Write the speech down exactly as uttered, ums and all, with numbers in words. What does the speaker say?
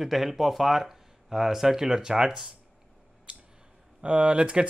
With the help of our uh, circular charts. Uh, let's get